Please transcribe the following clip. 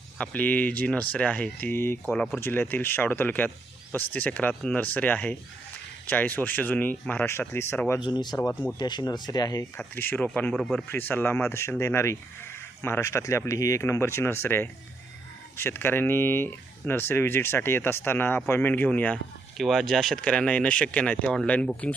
आपली जी नर्सरी आहे ती कोल्हापूर जिल्ह्यातील शावडा तालुक्यात 35 एकरात नर्सरी आहे. 40 वर्ष जुनी, महाराष्ट्रातली सर्वात जुनी, सर्वात मोठी अशी नर्सरी आहे. खात्रीशीर रोपांबरोबर फ्री सल्ला मार्गदर्शन देणारी महाराष्ट्रातली आपली ही एक नंबरची नर्सरी आहे. शेतकऱ्यांनी नर्सरी व्हिजिटसाठी येत असताना अपॉइंटमेंट घेऊन या किंवा ज्या शेतकऱ्यांना येणं शक्य नाही ते ऑनलाईन बुकिंग.